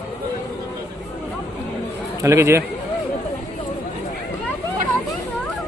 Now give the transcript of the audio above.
Hello कीजिए।